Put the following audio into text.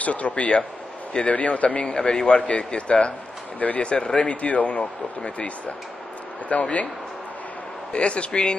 Esotropía, que deberíamos también averiguar que debería ser remitido a un optometrista. ¿Estamos bien? Ese screening.